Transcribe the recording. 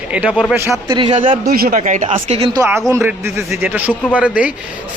এটা পড়বে 37,200 টাকা। এটা আজকে কিন্তু আগুন রেট দিতেছি, যেটা শুক্রবারে দেই।